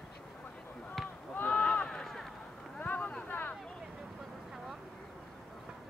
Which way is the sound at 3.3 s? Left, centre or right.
Left.